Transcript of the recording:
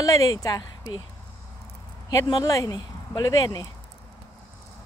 เลยเด้จ้ะพี่ เห็ดหมดเลยนี่ บริเวณนี่